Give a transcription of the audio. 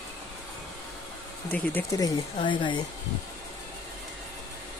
देखिए, देखते रहिए, आएगा ये।